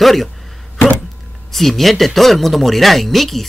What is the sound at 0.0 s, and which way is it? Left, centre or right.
Speech, centre.